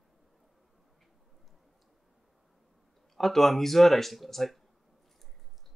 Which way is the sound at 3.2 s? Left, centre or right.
Centre.